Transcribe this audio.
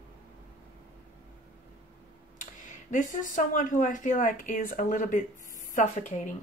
This is someone who I feel like is a little bit suffocating.